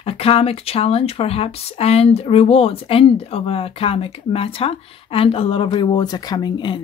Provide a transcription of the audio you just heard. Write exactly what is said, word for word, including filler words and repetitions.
A karmic challenge perhaps, and rewards, end of a karmic matter, and a lot of rewards are coming in.